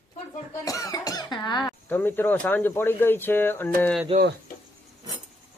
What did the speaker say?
થોડું થોડું કરીએ તો. હા. તો મિત્રો, સાંજ પડી ગઈ છે અને જો.